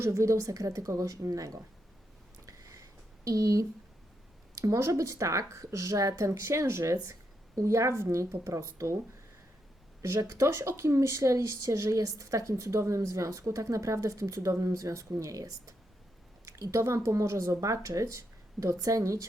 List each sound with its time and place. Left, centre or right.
0.0 s speech: right
2.5 s a sound: right
3.2 s speech: right
10.0 s speech: right